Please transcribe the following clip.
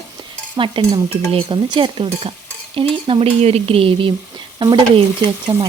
Mutton നമുക്കിതിലേക്കൊന്ന് ചേർത്ത് കൊടുക്കാം. ഇനി നമ്മുടെ ഈ ഒരു ഗ്രേവിയും നമ്മുടെ വേവിച്ച് വെച്ച